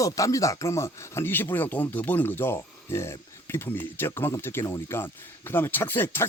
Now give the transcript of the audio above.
없답니다. 그러면 한 20% 이상 돈 더 버는 거죠. 예, 비품이 그만큼 적게 나오니까. 그 다음에 착색.